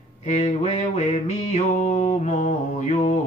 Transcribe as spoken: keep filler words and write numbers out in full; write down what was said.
Ewewe mio moyo.